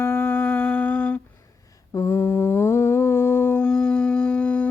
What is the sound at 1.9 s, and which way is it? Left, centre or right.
Mantra, left.